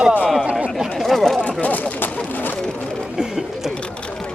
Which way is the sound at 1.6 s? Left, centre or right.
Left.